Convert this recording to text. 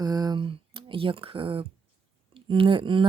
як не,